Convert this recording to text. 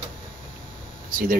See, there.